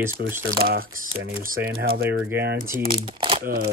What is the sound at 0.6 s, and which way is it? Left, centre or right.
Speech, right.